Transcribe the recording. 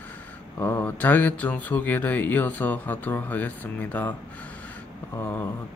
자격증 소개를 이어서 하도록 하겠습니다.